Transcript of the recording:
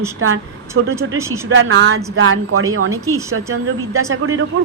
অনুষ্ঠান, ছোট ছোট শিশুরা নাচ গান করে, অনেকেই ঈশ্বরচন্দ্র বিদ্যাসাগরের ওপর।